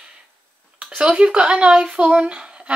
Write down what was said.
So if you've got an iPhone,